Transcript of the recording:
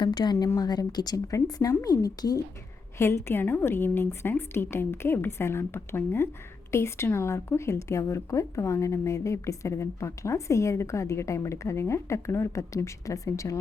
Welcome to Annam Aagaram kitchen friends. நம்ம இன்றைக்கி ஹெல்த்தியான ஒரு evening snacks tea டைமுக்கு எப்படி செய்யலாம்னு பார்க்கலாங்க. டேஸ்ட்டு நல்லாயிருக்கும், ஹெல்த்தியாகவும் இருக்கும். இப்போ வாங்க நம்ம இதை எப்படி செய்கிறதுன்னு பார்க்கலாம். செய்கிறதுக்கும் அதிக டைம் எடுக்காதுங்க, டக்குன்னு ஒரு 10 நிமிஷத்தில் செஞ்சிடலாம்.